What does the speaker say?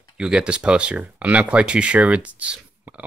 you'll get this poster. I'm not quite too sure if it's